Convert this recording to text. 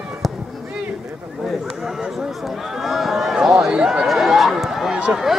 Oh, il est fatigué.